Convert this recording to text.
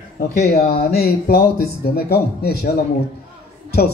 Ok, nej plaub tus txiv ntxawm Maiv Koob, nej sawv los mus.